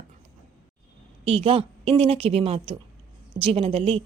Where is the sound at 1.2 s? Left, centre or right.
Right.